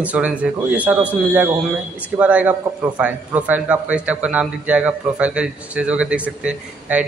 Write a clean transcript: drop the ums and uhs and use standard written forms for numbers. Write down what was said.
Insurance देखो, ये सारा ऑप्शन मिल जाएगा होम में। इसके बाद आएगा आपका प्रोफाइल। प्रोफाइल पे आपका इस टाइप का नाम दिख जाएगा, प्रोफाइल का डिटेल्स वगैरह देख सकते हैं, ऐड।